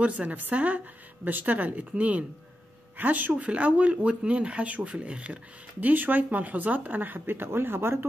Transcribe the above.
الغرزة نفسها بشتغل 2 حشو في الأول و2 حشو في الآخر. دي شوية ملحوظات أنا حبيت اقولها برضو.